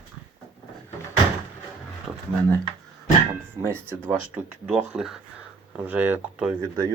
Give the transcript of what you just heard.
Тут в мене в мисці два штуки дохлих. Вже я той віддаю.